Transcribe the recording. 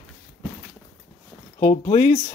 Hold please.